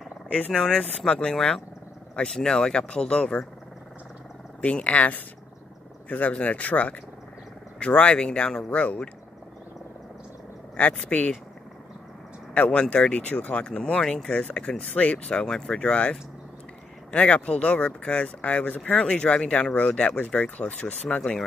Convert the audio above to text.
Is known as a smuggling route. I should know, I got pulled over being asked because I was in a truck driving down a road at speed at 1:30, 2 o'clock in the morning because I couldn't sleep, so I went for a drive. And I got pulled over because I was apparently driving down a road that was very close to a smuggling route.